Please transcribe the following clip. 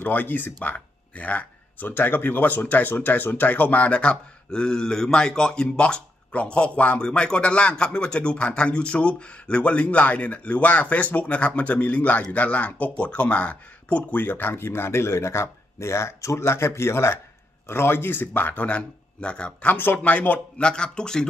120 บาทนะฮะสนใจก็พิมพ์คำว่าสนใจสนใจสนใจเข้ามานะครับ หรือไม่ก็ inbox กล่องข้อความหรือไม่ก็ด้านล่างครับ ไม่ว่าจะดูผ่านทาง YouTube หรือว่าลิงก์ไลน์เนี่ยหรือว่า Facebook นะครับ มันจะมีลิงก์ไลน์อยู่ด้านล่างก็กดเข้ามาพูดคุยกับทางทีมงานได้เลยนะครับนี่ฮะชุดละแค่เพียงเท่าไหร่120 บาทเท่านั้นนะครับทำสดใหม่หมดนะครับ ทุกสิ่ง